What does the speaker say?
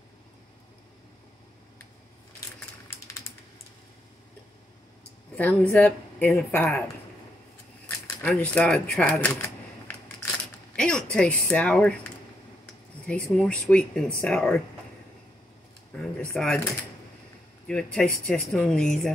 Thumbs up and a 5. I just thought I'd try them. They don't taste sour. They taste more sweet than sour. I just thought I'd do a taste test on these. I